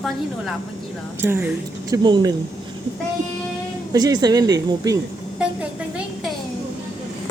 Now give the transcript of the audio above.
ตอนที่หนูหลับเมื่อกี้เหรอ ใช่ชั่วโมงหนึ่ง เต้ง ไม่ใช่เซเว่นดิหมูปิ้ง เต้งเต้งเต้งเต้งเต้ง